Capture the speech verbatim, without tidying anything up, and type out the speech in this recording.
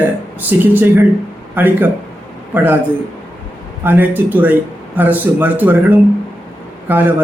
சிகிச்சைகள் அளிக்கப்படாது. அனைத்து துறை அரசு மருத்துவர்களும் கால.